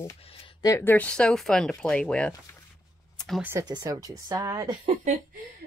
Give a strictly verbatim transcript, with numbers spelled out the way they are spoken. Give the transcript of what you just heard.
They're, they're so fun to play with. I'm gonna set this over to the side.